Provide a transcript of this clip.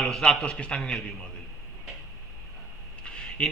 Los datos que están en el ViewModel. Y